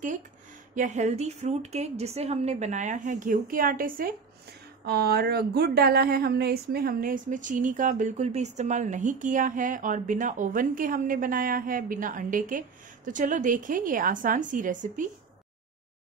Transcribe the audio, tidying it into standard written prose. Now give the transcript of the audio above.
Cake या healthy fruit cake, जिसे हमने बनाया है गेहूं के आटे से और गुड़ डाला है हमने इसमें। हमने इसमें चीनी का बिल्कुल भी इस्तेमाल नहीं किया है और बिना ओवन के हमने बनाया है, बिना अंडे के। तो चलो देखें ये आसान सी रेसिपी।